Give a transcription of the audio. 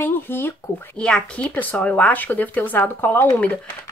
Rico. E aqui, pessoal, eu acho que eu devo ter usado cola úmida.